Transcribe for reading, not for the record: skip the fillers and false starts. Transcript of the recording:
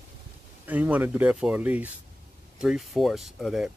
And you want to do that for at least 3/4 of that